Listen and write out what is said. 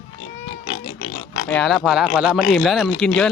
ไม่เอาละพอละพอละมันอิ่มแล้วเนี่ยมันกินเยอะ